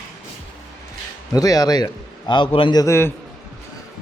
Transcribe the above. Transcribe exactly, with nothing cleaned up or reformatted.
நிறைய அறைகள். ஆ குறைஞ்சது.